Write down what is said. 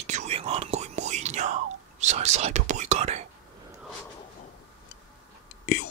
유행하는 거 뭐 있냐? 잘 살펴보이까래. 이.